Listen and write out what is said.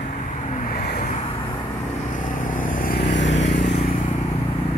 (no speech)